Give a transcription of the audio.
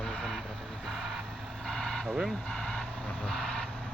Pracowników. Całym? Aha.